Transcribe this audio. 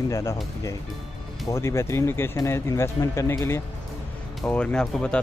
ज़्यादा होती जाएगी। बहुत ही बेहतरीन लोकेशन है इन्वेस्टमेंट करने के लिए। और मैं आपको बता।